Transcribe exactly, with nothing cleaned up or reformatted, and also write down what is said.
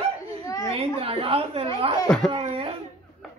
Bien tragado se lo hace, bien.